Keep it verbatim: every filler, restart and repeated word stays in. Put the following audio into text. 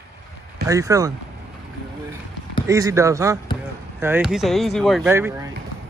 How you feeling? Good. Easy dubs, huh? Yeah. Yeah, he said easy work, baby. Right.